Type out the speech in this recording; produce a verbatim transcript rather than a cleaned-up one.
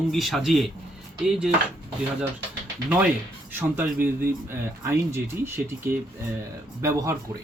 সাজিয়ে এই যে দুই হাজার নয়ে সন্ত্রাস বিরোধী আইন যেটি, সেটিকে ব্যবহার করে।